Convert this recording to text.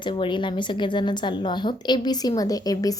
वडील, आम्ही सगळेजण चाललो आहोत ABCमध्ये. ABC.